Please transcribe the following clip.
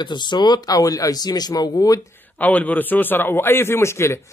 الصوت أو ال IC مش موجود أو ال processor أو اي في مشكلة.